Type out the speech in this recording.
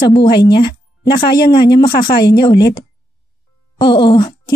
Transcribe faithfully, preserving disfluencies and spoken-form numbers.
Sa buhay niya, na kaya nga niya, makakaya niya ulit. Oo.